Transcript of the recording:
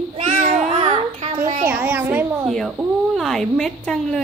แม่เอาออกทำไม สีเขียวยังไม่หมด สีเขียวอู้หลายเม็ดจังเลย